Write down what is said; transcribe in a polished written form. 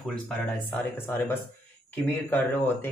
फुल्स paradise, सारे के सारे बस किमीर कर रहे होते हैं।